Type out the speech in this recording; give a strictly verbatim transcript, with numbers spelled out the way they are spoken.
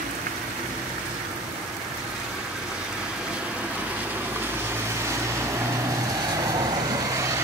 (no speech)